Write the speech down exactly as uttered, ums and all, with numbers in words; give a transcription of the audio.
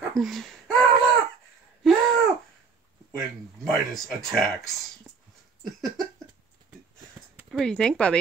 Oh, no! No! When Midas attacks. What do you think, Bubby?